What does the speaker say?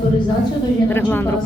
Авторизацію до жіночої Реглан.